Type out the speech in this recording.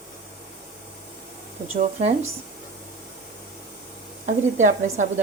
તો જો ફ્રેન્ડ્સ, આવી રીતે આપણે સાબુદાણા.